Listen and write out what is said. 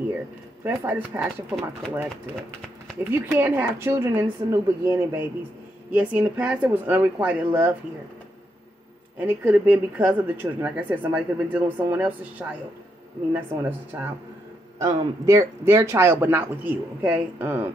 Here. Clarify this passion for my collective. If you can't have children, then it's a new beginning, babies. Yes, in the past there was unrequited love here. And it could have been because of the children. Like I said, somebody could have been dealing with someone else's child. I mean, not someone else's child. Their child, but not with you, okay?